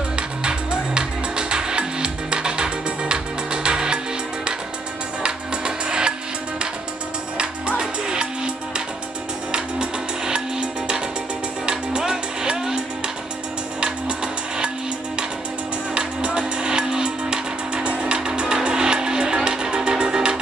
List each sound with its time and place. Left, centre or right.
0.1 s music: right
5.2 s music: right
7.3 s music: right
9.5 s music: right
15.9 s music: right